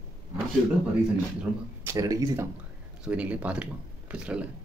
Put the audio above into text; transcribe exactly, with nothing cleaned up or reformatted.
Aptitude அப்புறம் reasoning, இது ரொம்ப ரெண்டு ஈஸி தான். ஸோ நீங்களே பார்த்துக்கலாம், பிரச்சனை இல்லை.